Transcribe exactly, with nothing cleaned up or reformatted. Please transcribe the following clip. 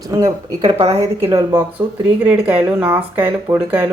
ఇంకా ఇక్కడ పదహైదు కిలోల box, three grade కాయలు, నాసుకాయలు, పొడికాయలు.